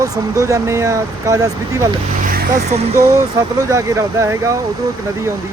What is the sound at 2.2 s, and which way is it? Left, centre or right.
Vehicle, right.